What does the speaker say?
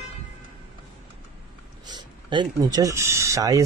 哎，你这啥意思？